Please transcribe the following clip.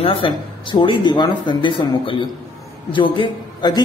સિંહાસન છોડી દેવાનો સંદેશો મોકલ્યો. જોકે.